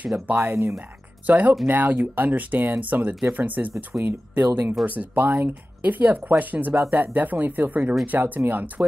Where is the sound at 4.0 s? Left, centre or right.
Right.